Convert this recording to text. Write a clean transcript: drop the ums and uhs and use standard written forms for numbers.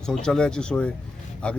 शौचालयाची सोय.